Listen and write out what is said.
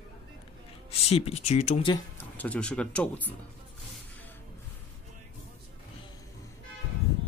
细笔居中间啊，这就是个皱字。